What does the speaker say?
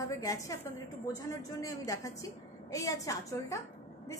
গেছে, আপনাদের একটু বোঝানোর জন্য আমি দেখাচ্ছি। এই আছে আঁচলটা।